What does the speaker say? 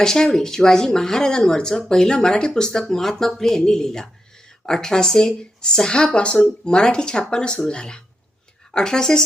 अशावेळी शिवाजी महाराजांवरचं पहिलं मराठी पुस्तक महात्मा फुले यांनी लिहिलं. 1806पासून मराठी छापखाना सुरू झाला. 1800.